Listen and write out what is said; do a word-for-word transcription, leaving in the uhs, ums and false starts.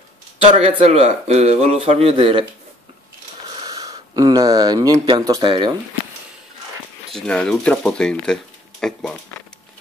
Ciao ragazzi, allora eh, volevo farvi vedere un, eh, il mio impianto stereo segnale ultra potente, è qua.